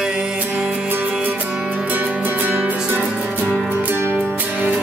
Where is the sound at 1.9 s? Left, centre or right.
Right.